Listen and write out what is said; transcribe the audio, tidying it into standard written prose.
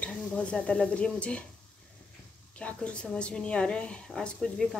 ठंड बहुत ज़्यादा लग रही है मुझे, क्या करूँ समझ में नहीं आ रहा है। आज कुछ भी काम।